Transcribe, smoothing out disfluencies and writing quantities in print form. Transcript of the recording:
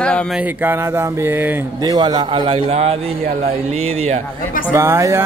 La mexicana también. Digo, a la Gladys y a la Lidia. Vaya.